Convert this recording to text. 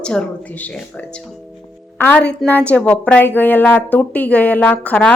જરૂરથી શેર કરજો. આ રીતના જે વપરાઈ ગયેલા, તૂટી ગયેલા, ખરાબ.